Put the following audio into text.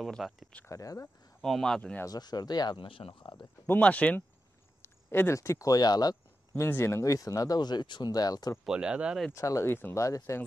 Bir zat diýip çykarýar-da. Oňam adyny ýazjak şu ýerde ýadyma düşenok ady. Bu maşyn edil Tiko ýalak benziniň ysyna-da uje 3 günde ýaly turup bolýar da, çala ysyny zat etseň.